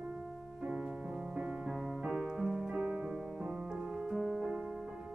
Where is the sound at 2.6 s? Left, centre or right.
Centre.